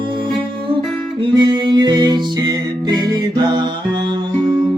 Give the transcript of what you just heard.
မင်းရွေးချယ်ပေးပါ။